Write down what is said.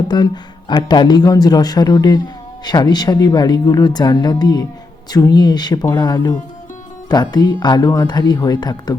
হাসপাতাল আর টালিগঞ্জ রসা রোডের সারি সারি বাড়িগুলোর জানলা দিয়ে চুঁইয়ে এসে পড়া আলো, তাতেই আলো আঁধারি হয়ে থাকত।